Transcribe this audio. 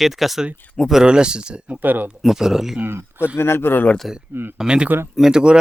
చేతికి వస్తుంది? 30 రోజులు వస్తుంది. 30 రోజులు. 30 రోజులు. కొత్తిమీర 40 రోజులు పడుతుంది. మెంతికూర? మెంతికూర.